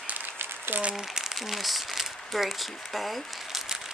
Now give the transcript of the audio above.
Then in this very cute bag.